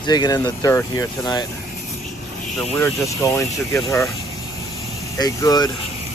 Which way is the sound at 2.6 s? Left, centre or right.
Centre.